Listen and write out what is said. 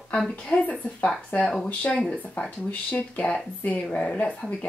And because it's a factor, or we're showing that it's a factor, we should get 0. Let's have a